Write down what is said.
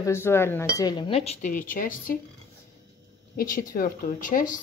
Визуально делим на 4 части и четвертую часть.